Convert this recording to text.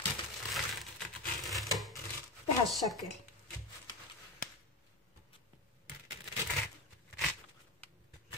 بهالشكل.